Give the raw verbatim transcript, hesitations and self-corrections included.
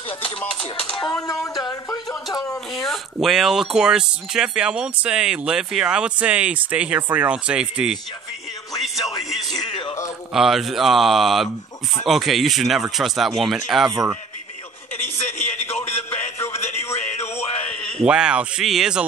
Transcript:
I think your mom's here. Oh no, Daddy, please don't tell her I'm here. Well, of course, Jeffy, I won't say live here. I would say stay here for your own safety. Jeffy here, please tell me he's here. Uh, uh, okay, you should never trust that woman, ever. Happy Meal, and he said he had to go to the bathroom and then he ran away. Wow, she is a